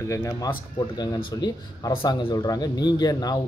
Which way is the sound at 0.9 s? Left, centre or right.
Left.